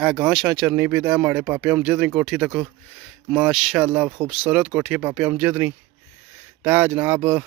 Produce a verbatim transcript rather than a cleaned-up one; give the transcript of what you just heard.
ए गां शां चरनी भी ते माड़े पापे अमजद नी कोठी तक माशाअल्लाह खूबसूरत कोठी है पापे अमजद नी। ते जनाब।